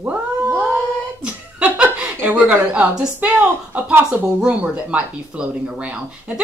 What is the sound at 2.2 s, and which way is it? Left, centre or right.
Speech, right.